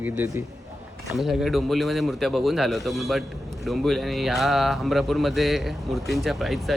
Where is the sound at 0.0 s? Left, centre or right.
Centre.